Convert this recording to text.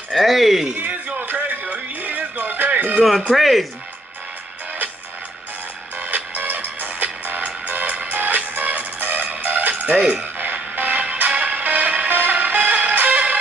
Hey. He is going crazy though. He is going crazy. He's going crazy. Hey.